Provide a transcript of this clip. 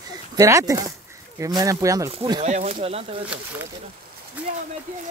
Espérate. Que me van apoyando el culo. Que vaya Juancho adelante, Beto.